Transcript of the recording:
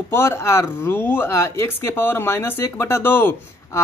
ऊपर आ रू आ x के पावर -1/2।